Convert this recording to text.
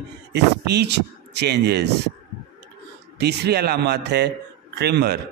Speech changes. तीसरी अलामत है ट्रिमर।